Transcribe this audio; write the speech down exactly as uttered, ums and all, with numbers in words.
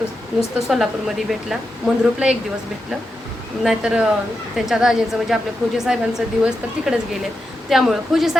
नुसतं सोलापूरमध्ये भेटला, मंद्रुपला एक दिवस भेटलं, नाहीतर अं, त्यांच्या दाजींचं म्हणजे आपल्या खोजे साहेबांचं दिवस तर तिकडेच गेले. त्यामुळं खोजे साहेब.